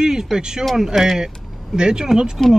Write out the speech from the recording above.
Inspección, de hecho nosotros